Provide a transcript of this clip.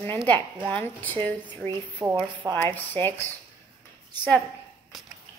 In deck. 1, 2, 3, 4, 5, 6, 7.